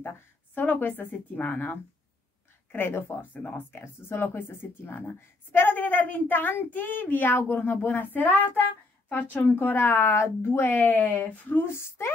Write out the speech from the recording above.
Solo questa settimana. Credo forse, no scherzo, solo questa settimana. Spero di vedervi in tanti, vi auguro una buona serata. Faccio ancora due fruste.